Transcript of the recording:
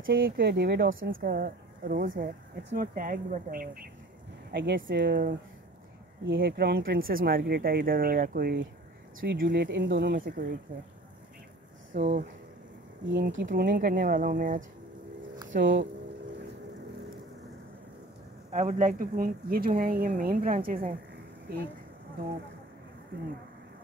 अच्छा, एक डेविड ऑस्टन्स का रोज़ है, it's not tagged but I guess ये है crown princess margarita इधर या कोई स्वीट जूलियट, इन दोनों में से कोई एक है। सो ये इनकी प्रूनिंग करने वाला हूँ मैं आज। So I would like to prune, ये जो हैं ये मेन ब्रांचेस हैं, 1 2 3।